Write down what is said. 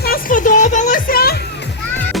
Нам сподобалося?